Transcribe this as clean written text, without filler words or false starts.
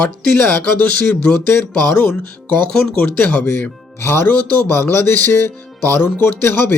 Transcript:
ষটতিলা একাদশীর ব্রতের পালন কখন করতে হবে? ভারত ও বাংলাদেশে পালন করতে হবে।